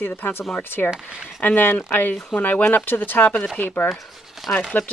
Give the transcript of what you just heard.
See the pencil marks here. And then when I went up to the top of the paper, I flipped